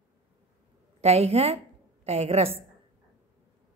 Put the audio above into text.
Tiger, tigress.